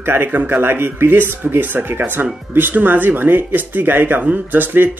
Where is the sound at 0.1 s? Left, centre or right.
Right.